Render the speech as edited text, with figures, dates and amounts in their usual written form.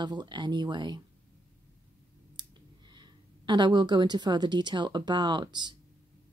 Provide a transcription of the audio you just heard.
Level anyway. And I will go into further detail about